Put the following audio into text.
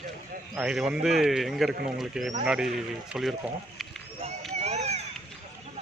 இது வந்து எங்கே இருக்குன்னு உங்களுக்கு முன்னாடி சொல்லியிருக்கோம்.